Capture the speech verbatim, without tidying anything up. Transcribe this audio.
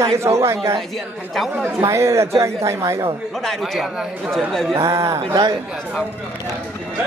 Cái số của anh cái. Máy là chưa anh thay máy rồi. Nó đại đội trưởng, nó chuyển về viện. À đây.